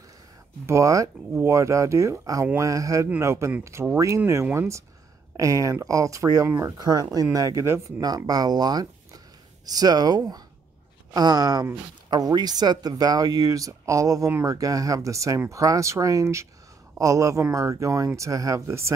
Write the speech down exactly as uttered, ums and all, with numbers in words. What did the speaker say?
But what I do, I went ahead and opened three new ones, and all three of them are currently negative, not by a lot. So, um, I reset the values. All of them are gonna have the same price range. All of them are going to have the same.